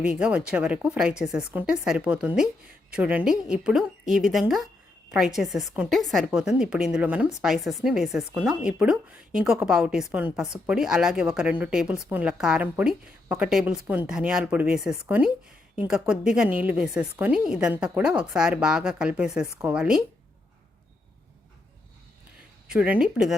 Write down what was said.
గ్రేవీగా వచ్చే వరకు ఫ్రై చేసేసుకుంటే సరిపోతుంది. చూడండి, ఇప్పుడు ఈ విధంగా ఫ్రై చేసేసుకుంటే సరిపోతుంది. ఇప్పుడు ఇందులో మనం స్పైసెస్ని వేసేసుకుందాం. ఇప్పుడు ఇంకొక పావు టీ స్పూన్ పసుపు పొడి, అలాగే ఒక 2 టేబుల్ స్పూన్ల కారం పొడి, 1 టేబుల్ స్పూన్ ధనియాల పొడి వేసేసుకొని ఇంకా కొద్దిగా నీళ్ళు వేసేసుకొని ఇదంతా కూడా ఒకసారి బాగా కలిపేసేసుకోవాలి. చూడండి, ఇప్పుడు.